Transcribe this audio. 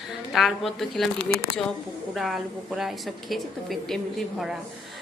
তারপর তো খেলাম ডিমের চপ, পকোড়া, আলু পকোড়া, এসব খেয়েছি, তো পেটটা এমনিতেই ভরা।